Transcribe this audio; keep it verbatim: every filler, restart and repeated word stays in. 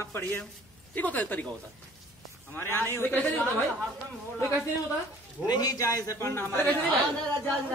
आप पढ़िए। ये कौन सा तरीका होता है? हमारे यहाँ नहीं होता। कैसे नहीं होता भाई? नहीं कैसे नहीं होता? नहीं जायज है पढ़ना हमारे। कैसे नहीं जायज?